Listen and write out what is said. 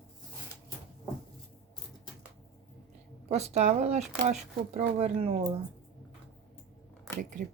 Поставила шпажку, провернула. Прикріпила.